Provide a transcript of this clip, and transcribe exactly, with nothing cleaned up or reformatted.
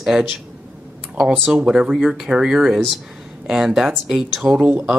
Edge, also whatever your carrier is, and that's a total of